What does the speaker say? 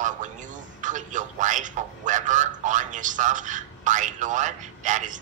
When you put your wife or whoever on your stuff, by law, that is.